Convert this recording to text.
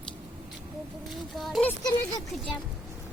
Üstüne dökeceğim.